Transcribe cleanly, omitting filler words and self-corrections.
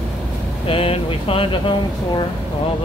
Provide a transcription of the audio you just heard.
And we find a home for all the